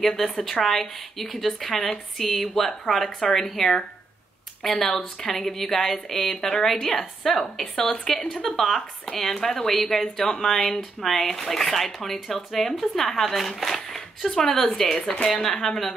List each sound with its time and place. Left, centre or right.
0.0 s speech: centre
15.1 s speech: left
15.4 s speech: centre